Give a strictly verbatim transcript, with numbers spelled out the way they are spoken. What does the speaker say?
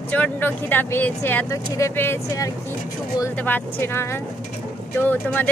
প্রচণ্ড খিদা পেয়েছে, এত খিদে পেয়েছে আর কিচ্ছু বলতে পারছি না। তো তোমাদের।